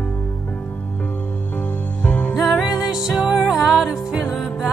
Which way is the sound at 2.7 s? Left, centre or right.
Centre.